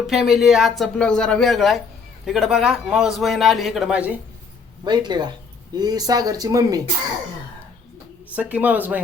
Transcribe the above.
Family, आजचा blog जरा वेगळा आहे. इकडे बघा, मावस बहीण आली इकडे माझी. बघितले का? ही सागरची मम्मी, सख्खी मावस बहीण.